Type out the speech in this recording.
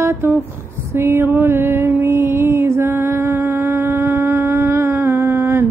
تخسروا الميزان.